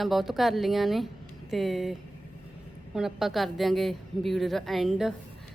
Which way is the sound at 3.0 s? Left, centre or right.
Centre.